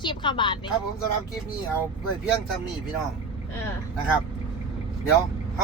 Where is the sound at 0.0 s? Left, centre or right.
Centre.